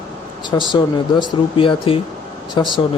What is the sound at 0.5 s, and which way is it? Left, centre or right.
Speech, centre.